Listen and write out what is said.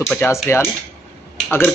150 रियाल। अगर।